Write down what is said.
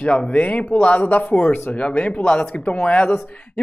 Já vem pro lado da força, já vem pro lado das criptomoedas. E